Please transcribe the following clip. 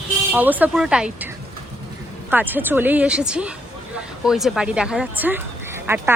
অবস্থা পুরো টাইট। কাছে চলেই এসেছি, ওই যে বাড়ি দেখা যাচ্ছে। আর তার